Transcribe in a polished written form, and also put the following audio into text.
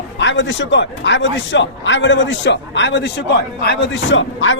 আয় 2500 কয়, আয় 2500, আয় 2500, আয় 2500 কয়, আয় 2500, আয়।